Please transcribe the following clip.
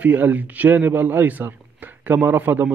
في الجانب الأيسر. كما رفض.